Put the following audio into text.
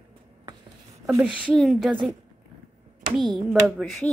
A machine doesn't mean a machine.